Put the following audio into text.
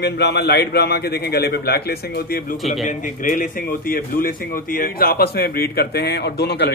Brahma, light Brahma के देखें गले पे ब्लैक लेसिंग होती है, ब्लू कोलंबियन की ग्रे लेसिंग होती है, ब्लू लेसिंग होती है। आपस में ब्रीड करते हैं और दोनों कलर।